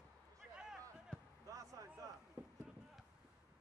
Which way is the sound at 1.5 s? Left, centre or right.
Right.